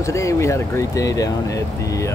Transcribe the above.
Today we had a great day down at the